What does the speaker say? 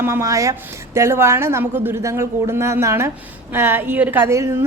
തെളിവാണ് നമുക്ക് ദുരിതങ്ങൾ കൂടുന്നതെന്നാണ് ഈ ഒരു കഥയിൽ നിന്ന്.